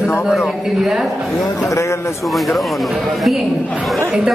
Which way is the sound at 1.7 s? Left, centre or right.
Left.